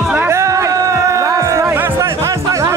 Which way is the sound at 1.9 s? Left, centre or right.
Right.